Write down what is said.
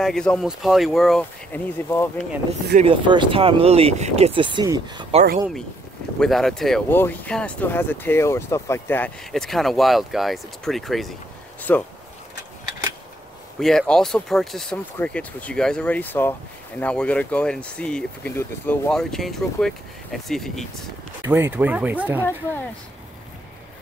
Is almost Poliwhirl, and he's evolving, and this is gonna be the first time Lily gets to see our homie without a tail. Well, he kind of still has a tail or stuff like that. It's kind of wild, guys. It's pretty crazy. So we had also purchased some crickets, which you guys already saw, and now we're gonna go ahead and see if we can do this little water change real quick and see if he eats. Wait, wait, wait, stop. What?